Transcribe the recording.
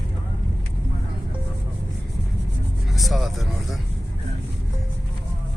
Sağa dön oradan.